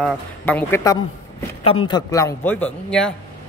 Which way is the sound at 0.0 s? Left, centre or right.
Centre.